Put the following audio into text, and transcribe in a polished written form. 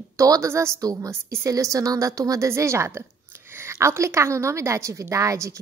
Todas as turmas e selecionando a turma desejada. Ao clicar no nome da atividade, que